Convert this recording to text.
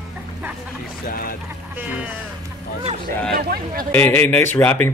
She's sad. She's also sad. Hey, nice wrapping